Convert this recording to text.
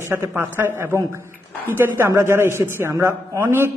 সাথে পাঠায়। এবং ইটালিতে আমরা যারা এসেছি আমরা অনেক।